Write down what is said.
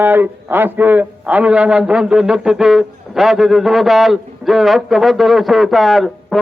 আজকে আমির রহমান ঝন্টুর নেতৃত্বে জাতীয় যুবদল যে ঐক্যবদ্ধ রয়েছে তার।